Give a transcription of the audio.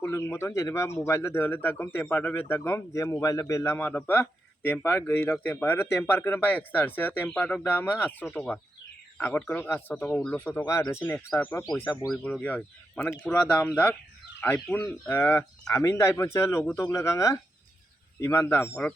Língmoton jeniba mobile dé délédagom, temper dé beddagom, je mobile dé bella madopé, temper, gídok temper, édé temper kídém pai extra, sé temper dok dam 800 toka. Agot kérok 800 toka, 1600 toka, édésin extra pé poisa bhoribologiya hoi. Mane pura dam dak, iPhone, amin dé iPhone sé logo tok légangé, iman dam.